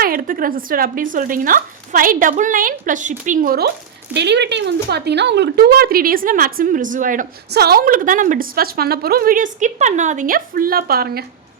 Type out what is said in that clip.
எடுத்துக்கிறேன் சிஸ்டர் அப்படின்னு சொல்கிறீங்கன்னா 599 plus shipping வரும். டெலிவரி டைம் வந்து பார்த்தீங்கன்னா உங்களுக்கு 2 ஆர் 3 டேஸில் மேக்ஸிமம் ரிசீவ் ஆகிடும். ஸோ அவங்களுக்கு தான் நம்ம டிஸ்பேச் பண்ண போகிறோம். வீடியோ ஸ்கிப் பண்ணாதீங்க, ஃபுல்லாக பாருங்கள்.